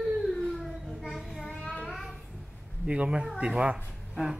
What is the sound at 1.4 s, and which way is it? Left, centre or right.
Child singing, left.